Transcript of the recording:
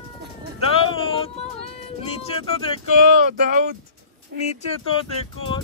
दाऊद नीचे तो देखो, दाऊद नीचे तो देखो।